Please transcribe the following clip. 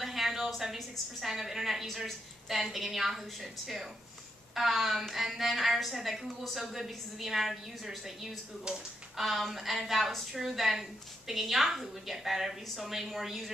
To handle 76% of internet users, then Bing and Yahoo should too. And then Irish said that Google was so good because of the amount of users that use Google. And if that was true, then Bing and Yahoo would get better because so many more users.